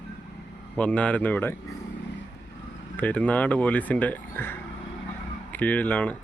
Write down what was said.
വന്നായിരുന്നു ഇവിടെ. പെരുന്നാട് പോലീസിന്റെ കീഴിലാണ്.